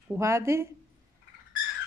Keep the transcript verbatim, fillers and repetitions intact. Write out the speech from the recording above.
وهذه.